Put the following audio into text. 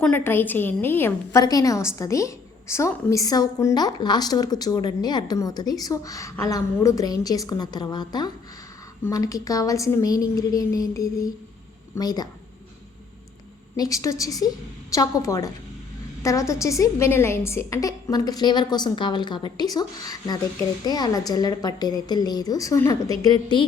తప్పకుండా ట్రై చేయండి, ఎవరికైనా వస్తుంది. సో మిస్ అవ్వకుండా లాస్ట్ వరకు చూడండి, అర్థమవుతుంది. సో అలా మూడు గ్రైండ్ చేసుకున్న తర్వాత మనకి కావాల్సిన మెయిన్ ఇంగ్రీడియంట్ ఏంటిది? మైదా. నెక్స్ట్ వచ్చేసి చాకో పౌడర్, తర్వాత వచ్చేసి వెనిలా ఎసెన్స్, అంటే మనకి ఫ్లేవర్ కోసం కావాలి కాబట్టి. సో నా దగ్గర అయితే అలా జల్లెడ పట్టేదైతే లేదు. సో నాకు దగ్గర టీ.